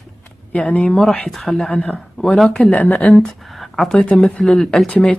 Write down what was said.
يعني ما راح يتخلى عنها، ولكن لأن أنت عطيته مثل ال ultimatum.